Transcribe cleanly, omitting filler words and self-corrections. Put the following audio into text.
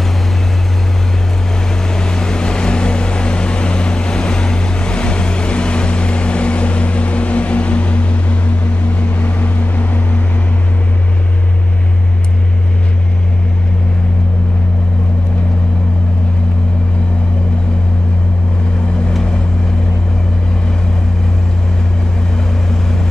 (no speech)